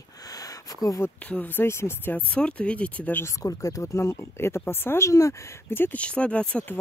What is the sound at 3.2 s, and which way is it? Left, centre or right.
Speech, left.